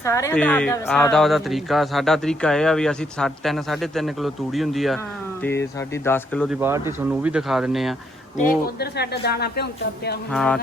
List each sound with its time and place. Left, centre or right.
0.0 s speech: centre
6.6 s speech: centre
8.4 s speech: left
10.3 s speech: centre